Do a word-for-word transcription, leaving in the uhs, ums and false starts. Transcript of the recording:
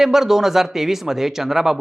September दोन हजार तेवीसमध्ये चंद्राबाबू.